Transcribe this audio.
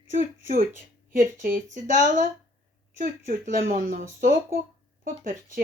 Чуть-чуть гірчиці дала, чуть-чуть лимонного соку, поперчила.